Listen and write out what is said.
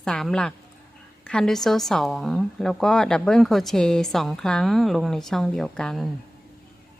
3 หลัก คั่นด้วยโซ่2แล้วก็ double crochet 2ครั้งลงในช่องเดียวกัน